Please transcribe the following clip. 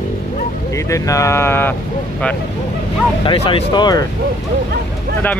Hidden na sari-sari store. Madami.